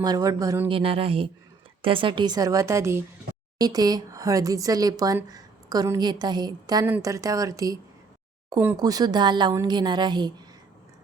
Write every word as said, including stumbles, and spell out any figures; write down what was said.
मरवट भरून घेणार आहे. त्यासाठी सर्वात आधी इथे हळदीचं लेपन करून घेत आहे. त्यानंतर त्यावरती कुंकूसुद्धा लावून घेणार आहे.